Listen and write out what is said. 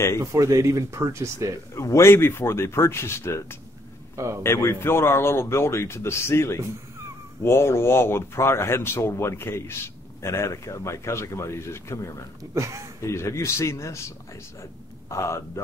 Before they'd even purchased it. Way before they purchased it. And we Oh, man. filled our little building to the ceiling, wall to wall with product. I hadn't sold one case. And I had my cousin come out. He says, "Come here a minute." He says, "Have you seen this?" I said, "No."